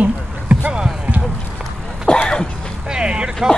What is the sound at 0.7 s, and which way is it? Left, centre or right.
Speech, centre.